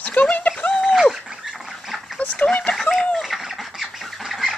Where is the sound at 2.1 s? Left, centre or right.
Left.